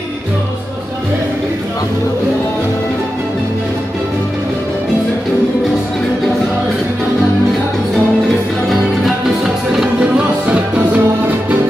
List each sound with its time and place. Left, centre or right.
8.6 s music: centre
9.9 s music: centre